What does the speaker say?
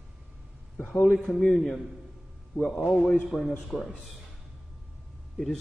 The Holy Communion will always bring us grace. It is